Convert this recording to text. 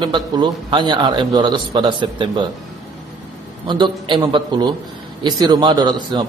B40 hanya RM200 pada September. Untuk M40, isi rumah 250.